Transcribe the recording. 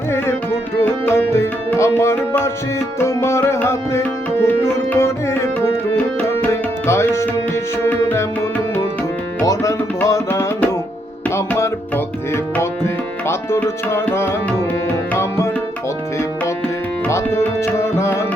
ফুটো তাতে, আমার বাঁশি তোমার হাতে, ফুটোর পরে ফুটো তাতে, তাই শুনি সুর এমন মধুর পরাণ ভরানো। আমার পথে পথে পাথর ছড়ানো, আমার পথে পথে পাথর ছড়ানো।